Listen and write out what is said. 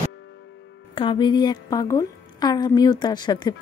কাবেরী এক পাগল, আর আমিও তার সাথে।